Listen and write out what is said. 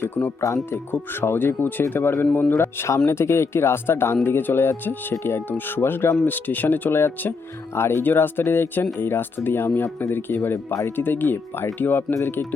যে কোনো প্রান্তে খুব সহজেই পৌঁছে যেতে পারবেন বন্ধুরা। সামনে থেকে একটি রাস্তা ডান দিকে চলে যাচ্ছে, সেটি একদম সুভাষগ্রাম স্টেশনে চলে যাচ্ছে। আর এই যে রাস্তাটি দেখছেন, এই রাস্তা দিয়ে আমি আপনাদেরকে এবারে বাড়িটিতে গিয়ে বাড়িটিও আপনাদেরকে একটু